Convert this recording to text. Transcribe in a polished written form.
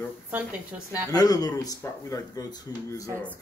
Something to snap. Another little spot we like to go to is